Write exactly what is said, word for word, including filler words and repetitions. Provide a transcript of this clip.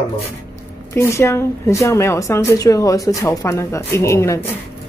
吗？冰箱很像没有，上次最后是炒饭那个硬硬那个。